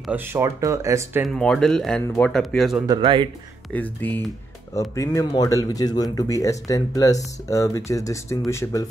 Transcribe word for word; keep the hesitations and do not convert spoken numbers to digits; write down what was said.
A shorter S ten model, and what appears on the right is the uh, premium model, which is going to be S ten Plus, uh, which is distinguishable.